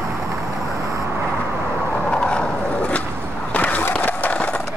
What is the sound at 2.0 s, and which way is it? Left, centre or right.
Skateboard, centre.